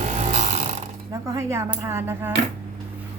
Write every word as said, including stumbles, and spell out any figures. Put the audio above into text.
แล้วก็ให้ยามาทานนะคะ